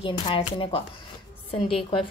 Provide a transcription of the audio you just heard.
ꯌꯦꯟ ꯍꯥꯏꯔꯁꯤꯅꯦꯀꯣ, ꯁꯟꯗꯦ ꯈ꯭ꯋꯥꯏ꯫